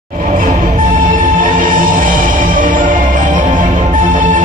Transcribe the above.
(no speech)